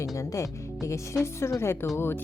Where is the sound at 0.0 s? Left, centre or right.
Left.